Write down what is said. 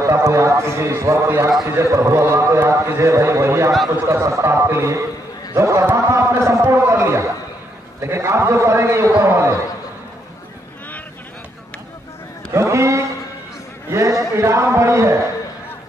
को याद कीजिए, ईश्वर को याद कीजिए, प्रभु अल्लाह को याद कीजिए, भाई वही आप कुछ कर सकता आपके लिए। जो करना था आपने संपूर्ण कर लिया, लेकिन आप जो करेंगे ऊपर वाले, क्योंकि ये इनाम बड़ी है।